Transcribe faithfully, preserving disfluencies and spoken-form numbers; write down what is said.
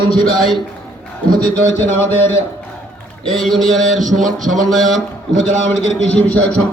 মুন্সি ভাই উপস্থিত রয়েছেন, আমাদের এই ইউনিয়নের সমন্বয়ক, উপজেলা আওয়ামী লীগের কৃষি বিষয়ক।